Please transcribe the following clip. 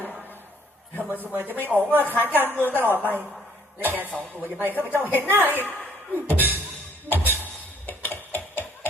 ธรรมสุมาจะไม่ออกว่าขานการเมืองตลอดไป และแกสองตัวอย่าไปข้าพเจ้าเห็นหน้าอีก